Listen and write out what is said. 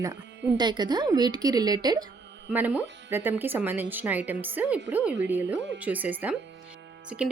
ఉంటాయి కదా, వీటికి రిలేటెడ్ మనము వ్రతంకి సంబంధించిన ఐటమ్స్ ఇప్పుడు ఈ వీడియోలో చూసేద్దాం.